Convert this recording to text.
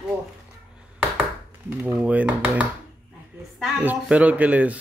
Bueno, pues. Aquí estamos. Espero que les